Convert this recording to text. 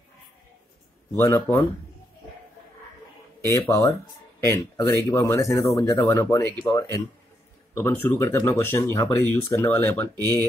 1 upon a power n। अगर ए की power minus N है तो बन जाता है 1 अपॉन ए की पावर एन। तो अपन शुरू करते हैं अपना क्वेश्चन। यहाँ पर यूज करने वाले हैं अपन ए।